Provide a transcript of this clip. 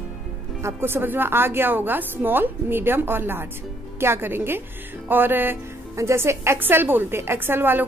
आपको समझ में आ गया होगा स्मॉल, मीडियम और लार्ज क्या करेंगे। और जैसे एक्सेल बोलते हैं, एक्सेल वालों।